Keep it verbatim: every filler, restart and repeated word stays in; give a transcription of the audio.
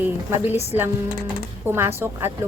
Mabilis lang pumasok at